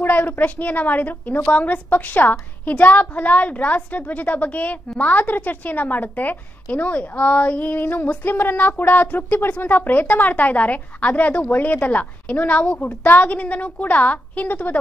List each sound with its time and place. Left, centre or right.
0.0 s a woman's voice: left